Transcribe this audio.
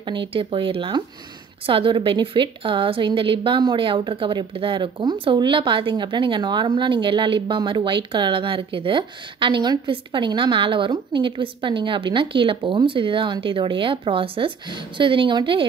பண்ணிட்டு போயிடலாம். ஸோ அது ஒரு பெனிஃபிட். ஸோ இந்த லிப் பாமோடைய அவுட்டர் கவர் இப்படி தான் இருக்கும். ஸோ உள்ளே பார்த்தீங்க அப்படின்னா நீங்கள் நார்மலாக நீங்கள் எல்லா லிப் பாம் மாதிரி ஒயிட் கலரில் தான் இருக்குது. அண்ட் நீங்கள் வந்து ட்விஸ்ட் பண்ணிங்கன்னா மேலே வரும், நீங்கள் ட்விஸ்ட் பண்ணிங்க அப்படின்னா கீழே போகும். ஸோ இதுதான் வந்துட்டு இதோடைய ப்ராசஸ். ஸோ இது நீங்கள் வந்துட்டு